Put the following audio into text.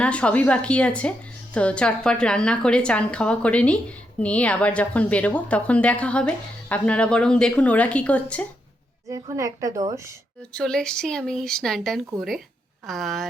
সবই বাকি আছে, তো চটপট রান্না করে চান খাওয়া করে নিই, নিয়ে আবার যখন বেরোবো তখন দেখা হবে। আপনারা বরং দেখুন ওরা কি করছে। এখন 1:10, তো চলে এসেছি আমি স্নান টান করে। আর